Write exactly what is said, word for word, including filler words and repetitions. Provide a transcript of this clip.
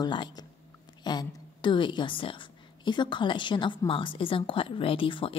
Like. And do it yourself. If your collection of mugs isn't quite ready for